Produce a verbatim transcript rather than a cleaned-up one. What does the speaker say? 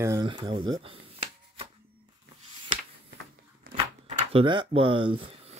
And that was it. So that was.